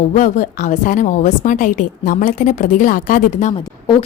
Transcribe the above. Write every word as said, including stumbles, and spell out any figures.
ഉവ്വ് ഉവ്വ്, അവസാനം ഓവർ സ്മാർട്ടായിട്ടേ നമ്മളെ തന്നെ പ്രതികളാക്കാതിരുന്നാൽ മതി. ഓക്കെ.